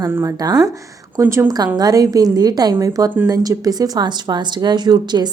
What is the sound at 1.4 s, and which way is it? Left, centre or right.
A woman's voice, right.